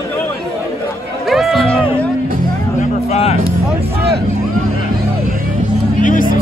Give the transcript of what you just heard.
Number 5. Oh shit. Give me some.